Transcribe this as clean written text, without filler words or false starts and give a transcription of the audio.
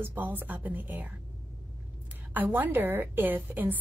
Balls up in the air. I wonder if in